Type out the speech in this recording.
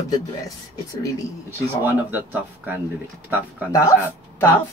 The dress. It's really She's one of the tough candidate. Tough candidate. Tough? Tough?